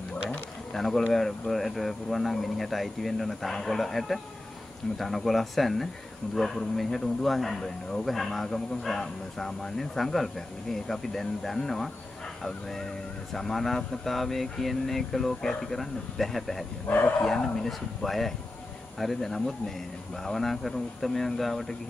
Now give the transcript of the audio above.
බෑ. තනකොළ වැපුරුවා නම් මිනිහට අයිති වෙන්න ඕන තනකොළ ඇට. තනකොළ අස්සන්න උඳු වපුරපු මිනිහට උඳු හම්බ වෙන්න. ඕක හැම ආගමකම සාමාන්‍යයෙන් සංකල්පයක්. ඉතින් ඒක අපි දැන් දන්නවා. මේ සමානාත්මතාවය කියන එක ලෝකේ ඇති කරන්න බැහැ පැහැදිලිව. මේක කියන්න මිනිස්සු බයයි. හරිද? නමුත් මේ භාවනා කරන උත්තමයන් ගාවට ගිහින්.